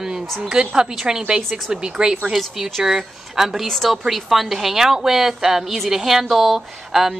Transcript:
Some good puppy training basics would be great for his future, but he's still pretty fun to hang out with, easy to handle.